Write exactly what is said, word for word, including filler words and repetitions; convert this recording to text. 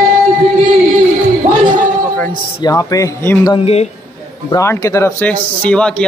देखो फ्रेंड्स, यहाँ पे हिमगंगे ब्रांड के तरफ से सेवा किया।